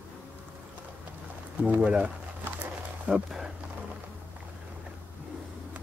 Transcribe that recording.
Donc voilà. Hop.